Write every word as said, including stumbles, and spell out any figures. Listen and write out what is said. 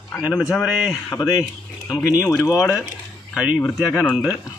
അങ്ങനെ മച്ചാമരെ, അപ്പോൾ ദേ നമുക്കിനിയും ഒരുപാട് കഴുകി വൃത്തിയാക്കാനുണ്ട്.